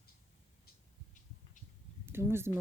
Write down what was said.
Тому.